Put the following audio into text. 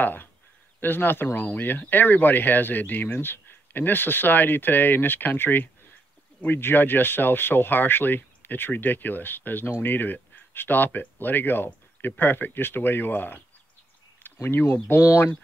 There's nothing wrong with you. Everybody has their demons. In this society today, in this country, we judge ourselves so harshly, it's ridiculous. There's no need of it. Stop it. Let it go. You're perfect just the way you are. When you were born,